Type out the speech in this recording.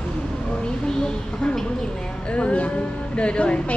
ໂອ້ຍ ເພິ່ນລຸກ ເພິ່ນກໍບໍ່ລຸກແລ້ວ ໂດຍ ໂດຍ. ໄປ